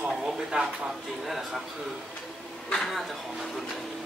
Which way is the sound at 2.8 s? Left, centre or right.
Centre.